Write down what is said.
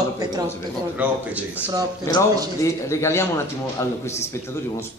Troppe, troppe, troppe. Troppe ceste. Però regaliamo un attimo a questi spettatori uno